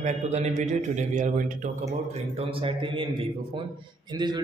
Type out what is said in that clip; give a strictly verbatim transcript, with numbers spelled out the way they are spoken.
Back to the new video. Today we are going to talk about ringtone setting in Vivo phone. In this video